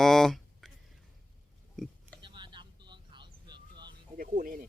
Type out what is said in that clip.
อ ไม่ใช่คู่นี้นี่